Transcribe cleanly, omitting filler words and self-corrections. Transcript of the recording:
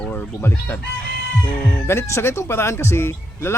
Or bumaliktad. So, sa ganitong paraan kasi,